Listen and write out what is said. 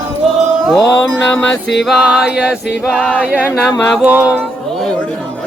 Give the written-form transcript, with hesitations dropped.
ஓம் நம சிவாய சிவாய நம ஓம்.